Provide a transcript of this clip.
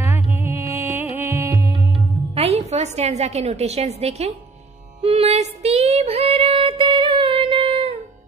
है। आइए first stanza के नोटेशंस देखें। मस्ती भरा तराना।